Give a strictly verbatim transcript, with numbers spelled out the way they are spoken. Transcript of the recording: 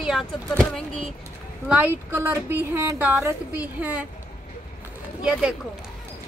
या चादर रहेंगी, लाइट कलर भी हैं, डार्क भी हैं। ये देखो।